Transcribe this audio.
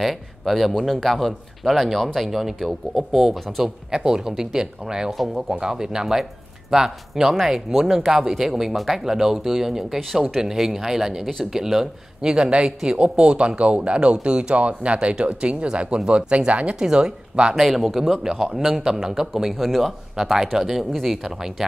Và bây giờ muốn nâng cao hơn, đó là nhóm dành cho những kiểu của Oppo và Samsung. Apple thì không tính tiền, ông này không có quảng cáo Việt Nam mấy. Và nhóm này muốn nâng cao vị thế của mình bằng cách là đầu tư cho những cái show truyền hình hay là những cái sự kiện lớn. Như gần đây thì Oppo toàn cầu đã đầu tư cho nhà tài trợ chính cho giải quần vợt danh giá nhất thế giới. Và đây là một cái bước để họ nâng tầm đẳng cấp của mình hơn nữa, là tài trợ cho những cái gì thật là hoành tráng.